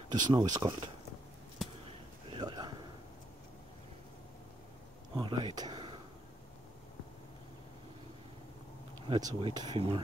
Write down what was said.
The snow is cold. Lol. Alright. Let's wait a few more.